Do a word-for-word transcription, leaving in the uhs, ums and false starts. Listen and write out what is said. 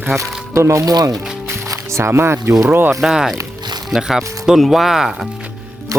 ครับต้นมะม่วง สามารถอยู่รอดได้ นะครับ ต้นว่า